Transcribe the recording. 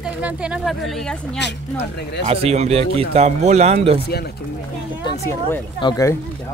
Hay una antena rápido le llega señal. No. Ah, sí, hombre, aquí está volando. Ancianas que viven ahí, que están en silla de ruedas. Ok.